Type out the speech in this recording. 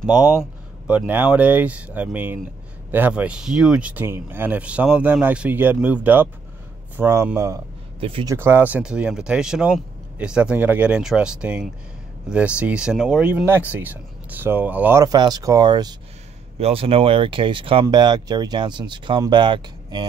Small, but nowadays, I mean, they have a huge team. And if some of them actually get moved up from the future class into the Invitational, it's definitely going to get interesting this season or even next season. So a lot of fast cars. We also know Eric Kay's comeback, Jerry Jansen's comeback,